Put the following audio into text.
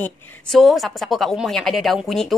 So, siapa-siapa kat rumah yang ada daun kunyit tu,